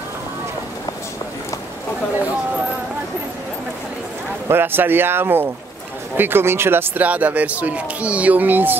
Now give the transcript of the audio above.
Ora saliamo, qui comincia la strada verso il Kiyomizu.